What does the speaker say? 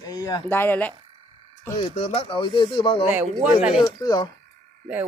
ได้แล้วแหละ เฮ้ยเติมนัดเอาอีเต้ตื้อบ้างเหรอ แหละวัวแต่นี่ ตื้อเหรอ แหละ